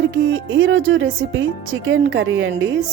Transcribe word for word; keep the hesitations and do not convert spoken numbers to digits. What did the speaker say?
ఈరోజు recipe chicken curry అండి.